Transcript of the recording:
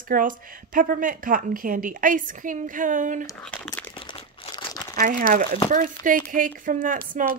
Girls peppermint cotton candy ice cream cone. I have a birthday cake from that small